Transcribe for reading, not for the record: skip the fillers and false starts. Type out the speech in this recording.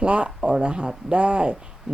ระอรหันต์ได้